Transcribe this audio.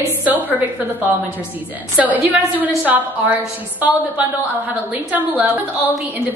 It's so perfect for the fall and winter season. So if you guys do want to shop our She's Fall of It bundle, I'll have a link down below with all the individual